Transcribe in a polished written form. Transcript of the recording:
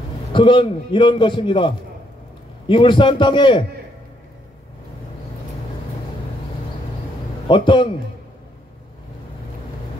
그건 이런 것입니다. 이 울산 땅에 어떤